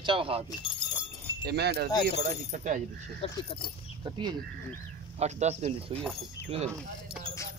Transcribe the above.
بچہ وکھا توں۔ ایہہ مینہہ ڈردی ہے بڑا جی، کٹا جی پچھے۔ کٹی، کٹی۔ کٹی ہے جی۔ 8-10 دن دی سوئی ہے۔ کنے دن؟